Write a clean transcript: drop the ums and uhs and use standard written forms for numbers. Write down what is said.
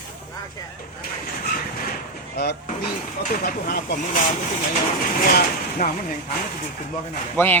มีเอาโทรศัพท์โทรหาป้อมมึงว่ามันเป็นไงเนาะ เพราะว่าน้ำมันแห้ง ถังมันสิดูดขึ้นบ่แค่นั้นแหละ บ่แห้ง